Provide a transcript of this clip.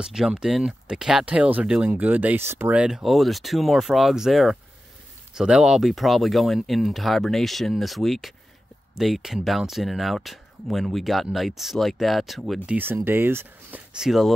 Jumped in. The cattails are doing good. They spread. Oh, there's two more frogs there. So they'll all be probably going into hibernation this week. They can bounce in and out when we got nights like that with decent days. See the